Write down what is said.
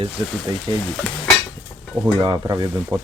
Jeszcze tutaj siedzi. O ja prawie bym.